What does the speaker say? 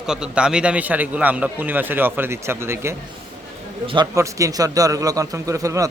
কত দামি দামি শাড়িগুলো আমরা পূর্ণিমা শাড়ি অফারে দিচ্ছি আপনাদেরকে। ঝটপট স্ক্রিনশট দিয়ে অর্ডারগুলো কনফার্ম করে ফেলবেন।